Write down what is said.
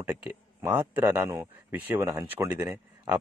ಮಟ್ಟಕ್ಕೆ ಮಾತ್ರ ನಾನು ವಿಷಯವನ್ನು ಹಂಚಿಕೊಂಡಿದ್ದೇನೆ. ಆ.